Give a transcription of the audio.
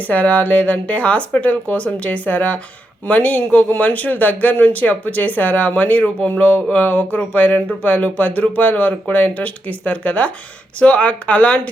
చేశారా, లేదంటే హాస్పిటల్ కోసం చేశారా, మనీ ఇంకొక మనుషుల దగ్గర నుంచి అప్పు చేశారా, మనీ రూపంలో 1 రూపాయి, 2 రూపాయలు, 10 రూపాయల వరకు కూడా ఇంట్రెస్ట్కి ఇస్తారు కదా. సో అలాంటి.